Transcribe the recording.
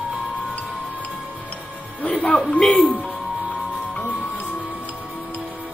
What about me? All because of